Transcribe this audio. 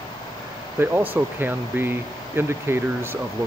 They also can be indicators of